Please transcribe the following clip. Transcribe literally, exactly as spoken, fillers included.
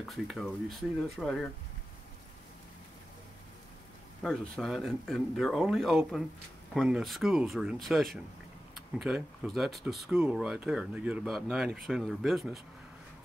Mexico. You see this right here? There's a sign, and, and they're only open when the schools are in session, okay? Because that's the school right there, and they get about ninety percent of their business.